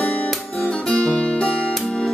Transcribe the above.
(no speech)